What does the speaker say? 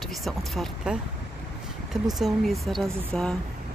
Drzwi są otwarte. To muzeum jest zaraz za.